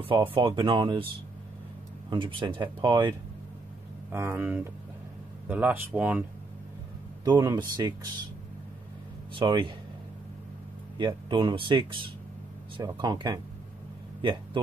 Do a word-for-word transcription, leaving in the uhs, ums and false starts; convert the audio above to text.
Far five bananas, hundred percent het pied, and the last one, door number six, sorry, yeah, door number six, so I can't count, yeah, door